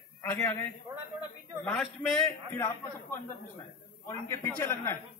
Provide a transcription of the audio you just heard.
आगे आगे लास्ट में फिर आपको सबको अंदर घुसना है और इनके पीछे लगना है।